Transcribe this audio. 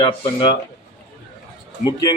వ్యాప్తంగా ముఖ్యంగా.